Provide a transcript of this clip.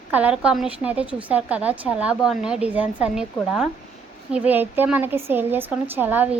Colour combination అయితే చూసారు కదా, చాలా బాగున్నాయి డిజైన్స్ అన్నీ కూడా. ఇవి అయితే మనకి సేల్ చేసుకుని చాలా.